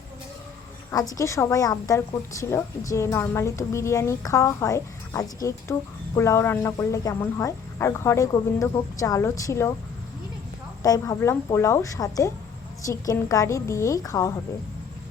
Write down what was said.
আজকে সবাই আবদার করছিল যে নর্মালি তো বিরিয়ানি খাওয়া হয়, আজকে একটু পোলাও রান্না করলে কেমন হয়। আর ঘরে গোবিন্দভোগ চালও ছিল, তাই ভাবলাম পোলাও সাথে চিকেন কারি দিয়েই খাওয়া হবে।